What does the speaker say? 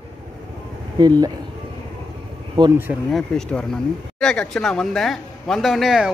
இல்லை, ஒரு நிமிஷம் இருங்க, பேசிட்டு வரேன் நான். ஆக்சுவலாக நான் வந்தவொடனே.